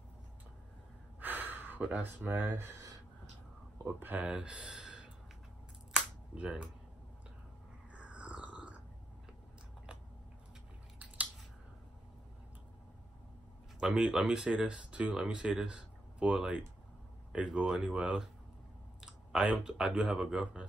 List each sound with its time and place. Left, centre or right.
1.2 s speech: right
3.7 s speech: right; by 5.1 s centre
5.9 s cap gun: centre
7.9 s grunt: centre
13.7 s speech: centre